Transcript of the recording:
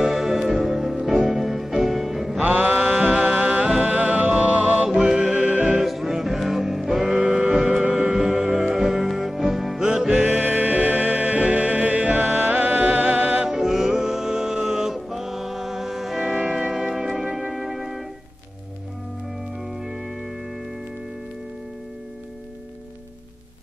I'll always remember the day at the Pines.